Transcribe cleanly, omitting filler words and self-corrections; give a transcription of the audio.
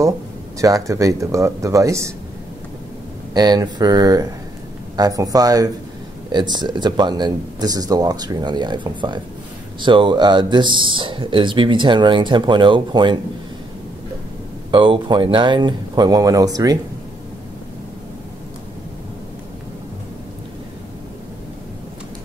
To activate the device, and for iPhone 5 it's a button, and this is the lock screen on the iPhone 5. So this is BB10 running 10.0.0.9.1103.